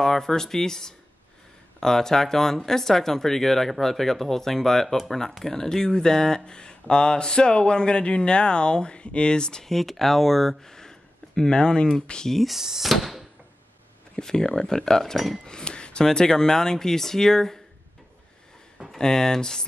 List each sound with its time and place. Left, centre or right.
0.0 s speech: centre
4.8 s speech: centre
5.4 s speech: centre
9.7 s speech: centre; by 11.9 s left
12.3 s speech: centre
12.5 s speech: centre
12.9 s a sound: centre
14.1 s speech: centre
18.9 s speech: centre